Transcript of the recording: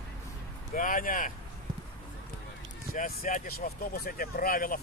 Даня! Сейчас сядешь в автобус, я тебе правила.